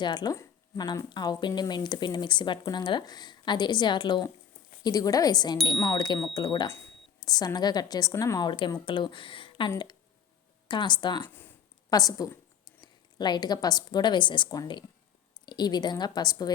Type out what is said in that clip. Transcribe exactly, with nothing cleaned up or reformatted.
జార్లో మనం ఆవుపిండి మెంతిపిండి మిక్సీ పట్టుకున్నాం కదా, అదే జార్లో ఇది కూడా వేసేయండి. మామిడికాయ ముక్కలు కూడా సన్నగా కట్ చేసుకున్న మామిడికాయ ముక్కలు అండ్ కాస్త పసుపు, లైట్గా పసుపు కూడా వేసేసుకోండి. ఈ విధంగా పసుపు.